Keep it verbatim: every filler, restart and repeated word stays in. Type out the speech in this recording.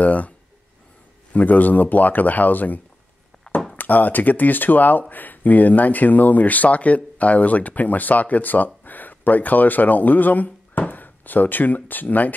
The, and it goes in the block of the housing. Uh, to get these two out, you need a nineteen millimeter socket. I always like to paint my sockets uh, bright color so I don't lose them. So two nineteen.